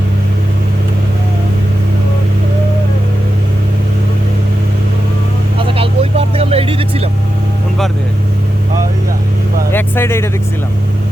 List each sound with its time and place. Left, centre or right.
5.5 s vehicle: right
9.7 s vehicle: centre